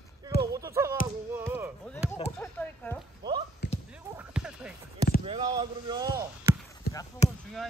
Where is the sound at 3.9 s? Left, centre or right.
Centre.